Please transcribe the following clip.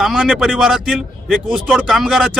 सामान्य परिवारातील एक ऊसतोड कामगाराच्या.